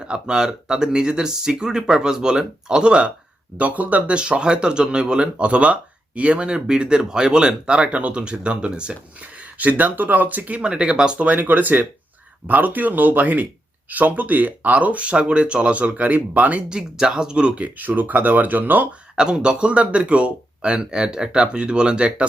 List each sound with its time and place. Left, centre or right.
0.0 s speech: centre
3.6 s speech: right
9.6 s speech: right
10.6 s speech: centre
11.3 s speech: right
16.6 s speech: centre; by 18.9 s right
19.1 s speech: centre